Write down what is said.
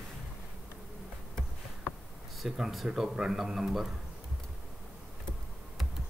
Second set of random number.